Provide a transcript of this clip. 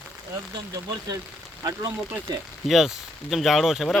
એકદમ જબરજસ્ત, આટલો મોટો છે. યસ, એકદમ જાડો છે, બરાબર.